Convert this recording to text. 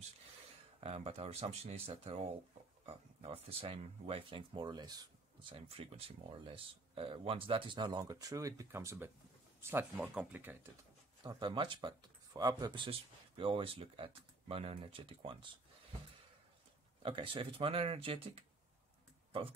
But our assumption is that they're all of the same wavelength, more or less, the same frequency, more or less. Once that is no longer true, it becomes a bit slightly more complicated. Not by much, but for our purposes, we always look at monoenergetic ones. Okay, so if it's monoenergetic, both